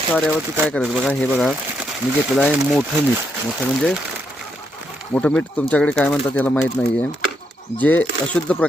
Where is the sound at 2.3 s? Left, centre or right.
Centre.